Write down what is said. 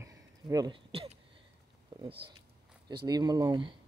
Really. Just leave them alone.